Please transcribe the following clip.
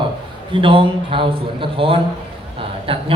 พี่น้องชาวสวนกระท้อน จัดงาน